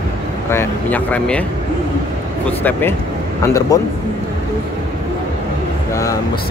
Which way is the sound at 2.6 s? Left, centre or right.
Centre.